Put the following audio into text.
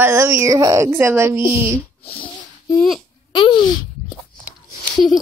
I love your hugs. I love you.